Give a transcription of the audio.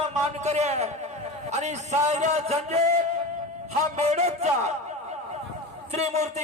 मानकरी आहे आणि सायरा झंजे हा मेडदचा त्रिमूर्ती.